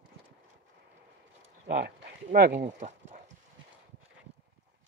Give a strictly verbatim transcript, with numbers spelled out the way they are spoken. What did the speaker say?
Láttam, megmutattam.